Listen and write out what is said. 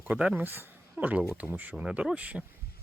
Левкодерміс, можливо, тому що вони дорожчі.